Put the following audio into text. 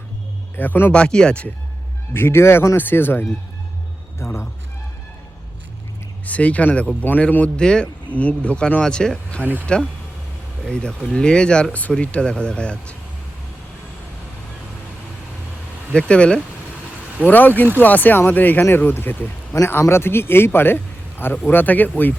এখনও বাকি আছে, ভিডিও এখনও শেষ হয়নি, দাঁড়াও। সেইখানে দেখো বনের মধ্যে মুখ ঢোকানো আছে খানিকটা। এই দেখো লেজ আর শরীরটা দেখা যাচ্ছে, দেখতে পেলে? ওরাও কিন্তু আসে আমাদের এখানে রোদ খেতে, মানে আমরা থাকি এই পাড়ে আর ওরা থাকে ওই।